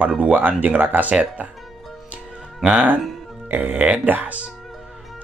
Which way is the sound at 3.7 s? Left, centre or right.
Right.